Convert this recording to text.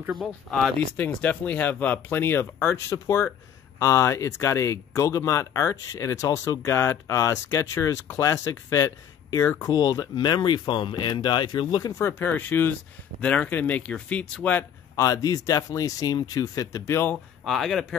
Comfortable. These things definitely have plenty of arch support. It's got a Gogomat arch, and it's also got Skechers Classic Fit air-cooled memory foam. And if you're looking for a pair of shoes that aren't going to make your feet sweat, these definitely seem to fit the bill. I got a pair.